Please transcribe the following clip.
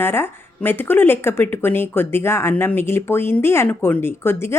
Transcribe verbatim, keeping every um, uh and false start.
మెతుకులు లెక్క పెట్టుకుని కొద్దిగా అన్నం మిగిలిపోయింది అనుకోండి, కొద్దిగా.